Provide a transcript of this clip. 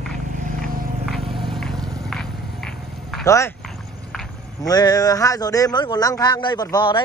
Rồi, 12 giờ đêm nó còn lang thang đây, vật vờ đây.